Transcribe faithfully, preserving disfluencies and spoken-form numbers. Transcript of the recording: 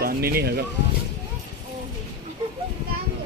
नहीं हैगा।